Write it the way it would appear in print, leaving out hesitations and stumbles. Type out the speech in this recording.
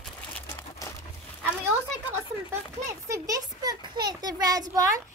And we also got some booklets. So this booklet, the red one,